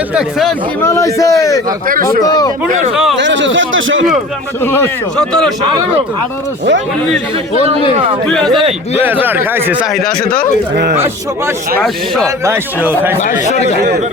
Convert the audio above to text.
দেখছেন কি মাল আইছে? কত? 1300, 1400, 1700, 1800, 2000। 2000 খাইছে, চাহিদা আছে তো। 2200, 2200 খাইছে।